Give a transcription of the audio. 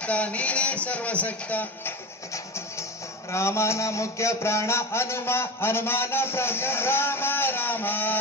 ನೀನೇ ಸರ್ವಶಕ್ತ. ರಾಮನ ಮುಖ್ಯ ಪ್ರಾಣ ಹನುಮ, ಹನುಮಾನ ಪ್ರಾಣ ರಾಮ ರಾಮ.